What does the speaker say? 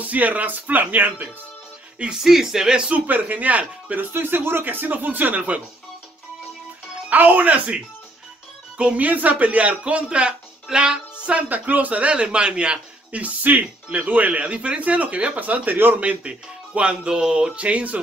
Sierras flameantes. Y sí, se ve súper genial, pero estoy seguro que así no funciona el fuego. Aún así, comienza a pelear contra la Santa Claus de Alemania. Y sí, le duele. A diferencia de lo que había pasado anteriormente, cuando Chainsaw